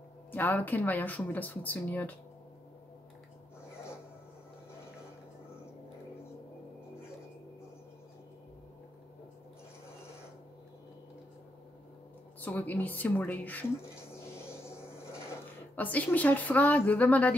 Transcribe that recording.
Ja, kennen wir ja schon, wie das funktioniert. Zurück in die Simulation. Was ich mich halt frage, wenn man da die